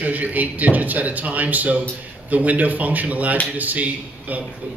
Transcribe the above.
Shows you 8 digits at a time, so the window function allowed you to see